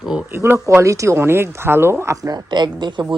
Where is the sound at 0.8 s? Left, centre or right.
Right.